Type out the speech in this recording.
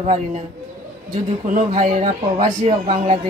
পারি না। যদি কোনো ভাইয়েরা প্রবাসী হোক বাংলাদেশ।